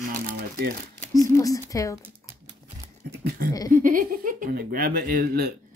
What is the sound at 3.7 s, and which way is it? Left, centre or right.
Speech, right.